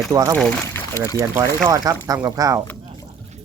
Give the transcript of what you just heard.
ตัวครับผมปลาตะเพียนพอได้ทอดครับทำกับข้าว